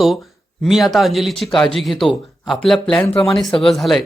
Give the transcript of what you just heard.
मी आता अंजलीची काळजी घेतो. आपल्या प्लॅनप्रमाणे सगळं झालंय.